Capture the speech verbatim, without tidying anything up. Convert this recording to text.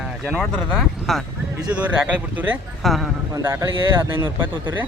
ಜನವಾಡ್ರದ. ಹಾಂ. ಬೀಜದವ್ರಿ, ಆಕಳಿಗೆ ಬಿಡ್ತೀವಿ ರೀ. ಹಾಂ ಹಾಂ ಹಾಂ. ಒಂದು ಆಕಳಿಗೆ ಹದಿನೈದು ನೂರು ರೂಪಾಯಿ ತೊಗೋತೀವಿ ರೀ.